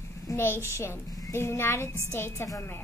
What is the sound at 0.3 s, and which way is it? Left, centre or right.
A child's voice, left.